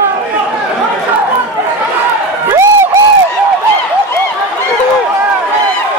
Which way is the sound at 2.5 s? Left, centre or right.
Right.